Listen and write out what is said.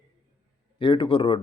Etukuru road.